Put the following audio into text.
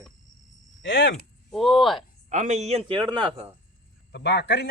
એમ. ઓય. અમે ઈયન ચેડના છે. તો બા કરી.